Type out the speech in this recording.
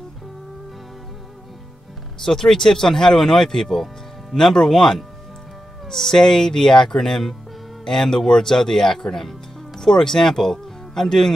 So 3 tips on how to annoy people. Number 1, say the acronym and the words of the acronym. For example, I'm doing